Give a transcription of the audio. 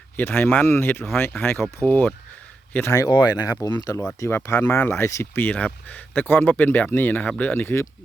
เฮ็ดไร่มันเฮ็ดไร่ข้าวโพด เฮ็ดไร่อ้อยนะครับ ผมตลอดที่ว่าผ่านมาหลายสิบปีนะครับ แต่ก่อนบ่เป็นแบบนี้นะครับหรืออันนี้คือ